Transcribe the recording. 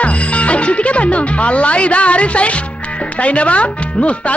അച്ചുട്ടിക്ക പറഞ്ഞോ? അല്ലാ, ഇതാര് സൈനബ?